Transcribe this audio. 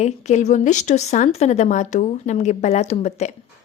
ಕೆಲವೊಂದಿಷ್ಟು ಸಾಂತ್ವನದ ಮಾತು ನಮಗೆ ಬಲ ತುಂಬುತ್ತೆ.